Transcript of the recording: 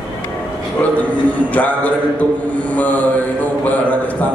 Jagran to Rajasthan.